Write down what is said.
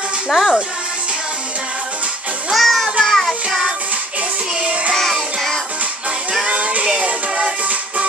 Loud. Love comes is here and now. My universe.